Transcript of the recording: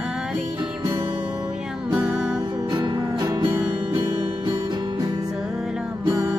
Darimu yang mampu menyanjungku selama.